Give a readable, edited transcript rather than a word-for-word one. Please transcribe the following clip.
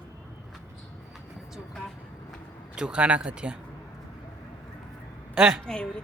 ચોખા. ચોખાના ખથિયા. એ. એવી.